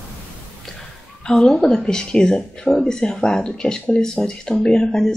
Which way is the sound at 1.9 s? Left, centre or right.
Centre.